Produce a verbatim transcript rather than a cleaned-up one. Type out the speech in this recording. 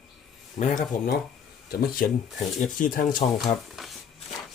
มาครับผมเนาะจะมาเขียนให้ FC ทางช่องครับ